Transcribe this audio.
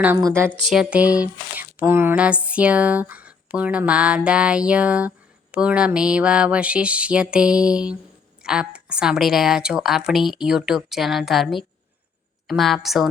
પૂર્ણમુદચ્યતે પૂર્ણસ્ય પૂર્ણમાદાય પૂર્ણમેવાવશિષ્યતે. આપ સાંભળી રહ્યા છો આપણી યુટ્યુબ ચેનલ ધાર્મિક, એમાં આપ સૌ.